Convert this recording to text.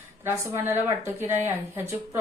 तर असं मनाला वाटतं की नाही, ह्याचे.